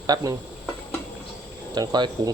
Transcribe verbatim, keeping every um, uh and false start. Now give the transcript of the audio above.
แป๊บหนึ่ง จังค่อยปรุง.